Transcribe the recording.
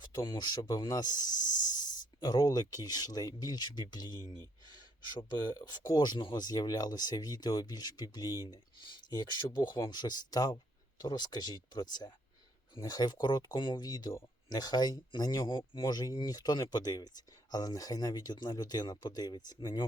В тому, щоб в нас ролики йшли більш біблійні, щоб в кожного з'являлося відео більш біблійне. І якщо Бог вам щось дав, то розкажіть про це. Нехай в короткому відео, нехай на нього, може, і ніхто не подивиться, але нехай навіть одна людина подивиться на нього.